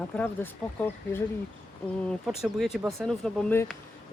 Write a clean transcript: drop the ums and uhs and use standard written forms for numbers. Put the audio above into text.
Naprawdę spoko, jeżeli potrzebujecie basenów, no bo my